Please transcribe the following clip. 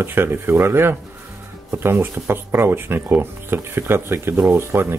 Начале февраля, потому что по справочнику сертификация кедрового стланика.